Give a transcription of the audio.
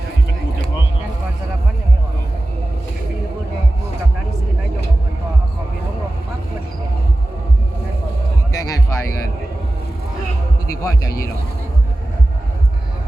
มันอูดเฉพาะ นั่นก่อนสารพันยังไม่ออก ซื้อผู้ใหญ่ผู้กำนันซื้อนายกอบตเอาของไปลงรถปั๊บพอดีเลย นั่นก่อน แกงให้ไฟกัน คือที่พ่อใจยีหรอก